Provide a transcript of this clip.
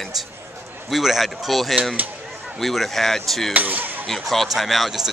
we would have had to pull him. We would have had to, call timeout just to